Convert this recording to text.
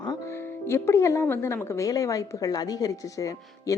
எப்படியெல்லாம் வந்து நமக்கு வேலை வாய்ப்புகள் அதிகரிச்சிச்சு.